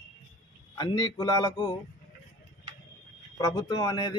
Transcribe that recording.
అన్ని కులాలకు ప్రభుత్వం అనేది.